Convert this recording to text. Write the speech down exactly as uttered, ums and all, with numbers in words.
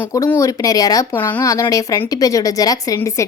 குடும்ப உறுப்பினர் யாராவது போனாங்கன்னா அதனுடைய ஃப்ரண்ட் பேஜோட ஜெராக்ஸ் ரெண்டு செட்.